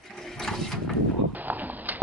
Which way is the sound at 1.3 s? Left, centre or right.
Right.